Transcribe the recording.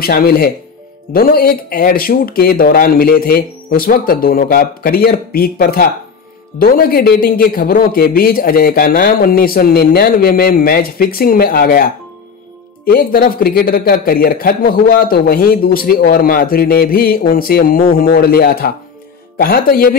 शामिल है। दोनों एक एड शूट के दौरान मिले थे। उस वक्त दोनों का करियर पीक पर था। दोनों की डेटिंग की खबरों के बीच अजय का नाम 1999 में मैच फिक्सिंग में आ गया। एक तरफ क्रिकेटर का करियर खत्म हुआ तो वहीं दूसरी ओर माधुरी ने भी उनसे मुंह मोड़ लिया था। कहा तो यह भी।